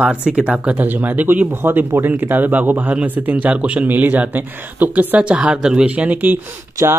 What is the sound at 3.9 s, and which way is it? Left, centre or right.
Speech, right.